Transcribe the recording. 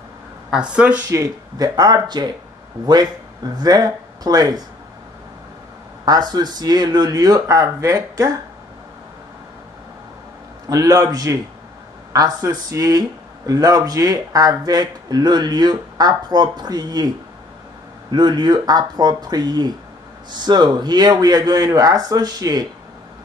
Associate the object with the place. Associer le lieu avec l'objet. Associer l'objet avec le lieu approprié. Le lieu approprié. So here we are going to associate.